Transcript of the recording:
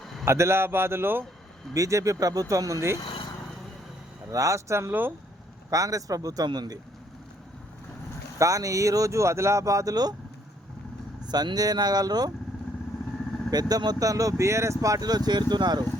ఆదిలాబాదులో BJP ప్రభుత్వం ఉంది, రాష్ట్రంలో కాంగ్రెస్ ప్రభుత్వం ఉంది. కానీ ఈరోజు ఆదిలాబాదులో సంజయ్ నగర్లో పెద్ద మొత్తంలో బీఆర్ఎస్ పార్టీలో చేరుతున్నారు.